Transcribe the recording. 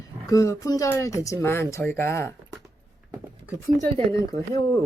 그 품절되지만 저희가 그 품절되는 그 헤어.